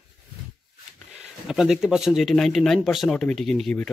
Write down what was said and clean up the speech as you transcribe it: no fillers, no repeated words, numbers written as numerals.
আপনারা দেখতে পাচ্ছেন যে এটি 99% অটোমেটিক ইনকিউবেটর।